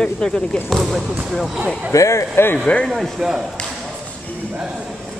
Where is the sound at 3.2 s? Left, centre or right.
Centre.